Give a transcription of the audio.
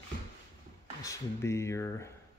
This would be your